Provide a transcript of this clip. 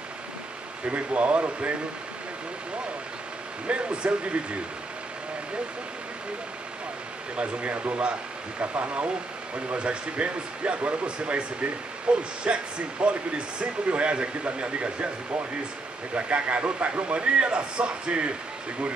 Chegou em boa hora o prêmio? Chegou em boa hora. Mesmo sendo dividido. É, mesmo sendo dividido, é muito mais. Tem mais um ganhador lá de Cafarnaum, onde nós já estivemos. E agora você vai receber o cheque simbólico de R$ 5.000 aqui da minha amiga Jéssica Borges. Vem pra cá, garota Agromania da sorte. Segure.